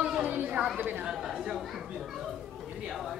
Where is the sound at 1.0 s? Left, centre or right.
Centre.